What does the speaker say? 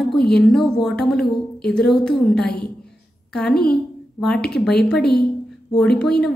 మనకు ఎన్నో ఓటములు ఎదురవుతూ ఉంటాయి. కానీ వాటికి భయపడి ఓడిపోయిన.